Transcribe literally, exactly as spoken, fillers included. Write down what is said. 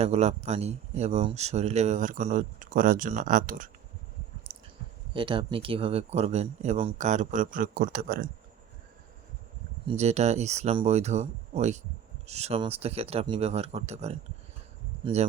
গোলাপ পানি এবং শরীরে ব্যবহার করার জন্য আতর। এটা আপনি কিভাবে করবেন এবং কার উপরে প্রয়োগ করতে পারেন, যেটা ইসলাম বৈধ ওই সমস্ত ক্ষেত্রে আপনি ব্যবহার করতে পারেন। যেমন।